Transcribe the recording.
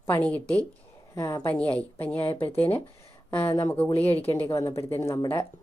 പണി കിട്ടി, പനിയായി. പനിയായപ്പോഴത്തേന് നമുക്ക് ഗുളിക കഴിക്കേണ്ടിയൊക്കെ വന്നപ്പോഴത്തേന് നമ്മുടെ